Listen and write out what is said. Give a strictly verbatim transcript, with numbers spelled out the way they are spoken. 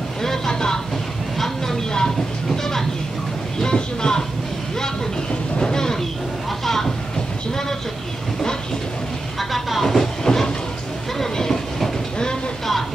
大阪、三宮、糸崎、広島、岩国、小郡、朝、下関、門司、博多、鳥久、久留米、大牟田。